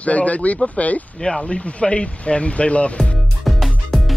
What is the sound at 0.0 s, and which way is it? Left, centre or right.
Speech, left.